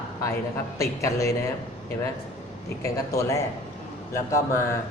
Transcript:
ไปนะครับ ติดกันเลยนะครับ เห็นไหมติดกันกับตัวแรก แล้วก็มา